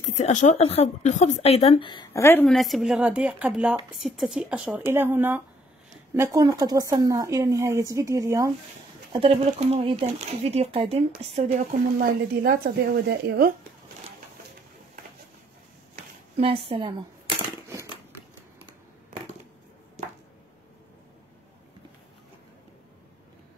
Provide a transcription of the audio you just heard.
6 أشهر. الخبز أيضا غير مناسب للرضيع قبل 6 أشهر. إلى هنا نكون قد وصلنا إلى نهاية فيديو اليوم. أضرب لكم موعدا في فيديو قادم. استودعكم الله الذي لا تضيع ودائعه. مع السلامة.